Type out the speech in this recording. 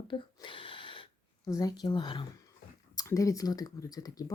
За кілограм. 9 злотих будуть за такі.